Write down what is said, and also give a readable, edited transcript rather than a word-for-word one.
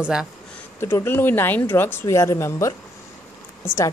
So total we 9 drugs we are remember. Starting.